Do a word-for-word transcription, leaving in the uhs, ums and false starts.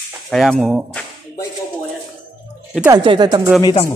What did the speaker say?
Kaya mo. Ito, ito, ito, itang gamitan ko.